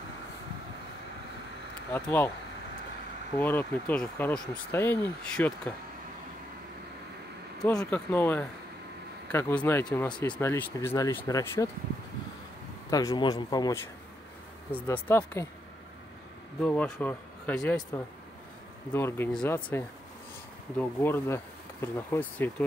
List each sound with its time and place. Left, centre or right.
2.0 s speech: centre
3.3 s speech: centre
7.6 s speech: centre
12.9 s speech: centre
16.6 s speech: centre